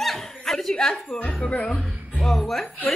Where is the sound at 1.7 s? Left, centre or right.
Centre.